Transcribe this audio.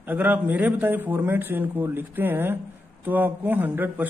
अगर आप मेरे बताए फॉर्मेट से इनको लिखते हैं तो आपको 100%